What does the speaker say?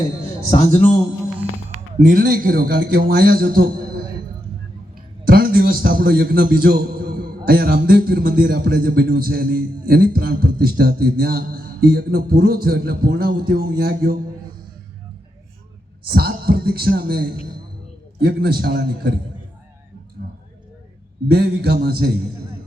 સાંજનો નિર્ણય કર્યો, કારણ કે હું અહીંયા જ હતો. 3 દિવસ આપણો યજ્ઞ બીજો અહીંયા રામદેવ પીર મંદિર આપણે જે બન્યું છે એની પ્રાણ પ્રતિષ્ઠા હતી. ત્યાં એ યજ્ઞ પૂરો થયો એટલે પૂર્ણાહુતિ હું અહીંયા ગયો. 7 પ્રદક્ષિણા મેં યજ્ઞશાળાની કરી. 2 વીઘામાં છે.